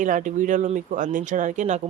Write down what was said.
ఇలాంటి వీడియోలు మీకు అందించడానికి నాకు.